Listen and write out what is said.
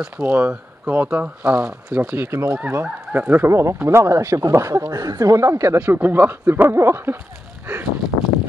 Pour Corentin. Ah, c'est gentil. Qui est mort au combat. Merde, je suis pas mort, non? Mon arme a lâché au combat. C'est mon arme qui a lâché au combat, c'est pas moi.